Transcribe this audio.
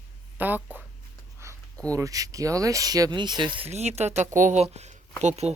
Так, курочки, але ще місяць літа такого.